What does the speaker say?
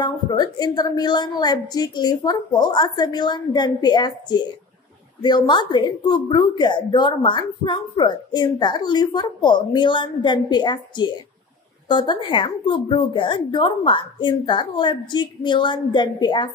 Frankfurt, Inter Milan, Leipzig, Liverpool, AC Milan, dan PSG. Real Madrid, Klub Brugge, Dortmund, Frankfurt, Inter, Liverpool, Milan, dan PSG. Tottenham, Klub Brugge, Dortmund, Inter, Leipzig, Milan, dan PSG.